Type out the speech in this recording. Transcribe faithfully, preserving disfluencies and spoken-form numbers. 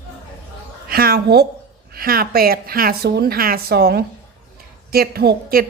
ห้าหกห้าแปดห้าศูนย์ห้าสอง เจ็ดหกเจ็ด